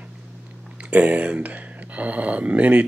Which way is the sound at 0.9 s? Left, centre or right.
Right.